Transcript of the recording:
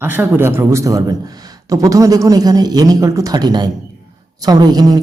আশা করি আপনারা বুঝতে পারবেন। তো প্রথমে দেখুন, এখানে n equal to 39। So আমরা এখানে।